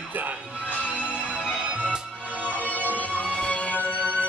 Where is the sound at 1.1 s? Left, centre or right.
Right.